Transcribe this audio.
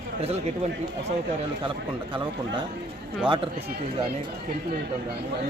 ప్రజలకు ఎటువంటి అసౌకర్యాలు కలవకుండా వాటర్ ఫెసిలిటీస్ కానీ, టెంట్లు వేయటం కానీ.